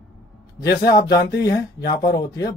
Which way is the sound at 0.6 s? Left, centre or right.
Left.